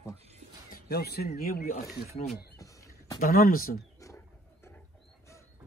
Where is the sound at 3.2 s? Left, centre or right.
Left.